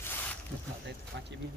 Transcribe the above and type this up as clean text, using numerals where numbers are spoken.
Pak cik.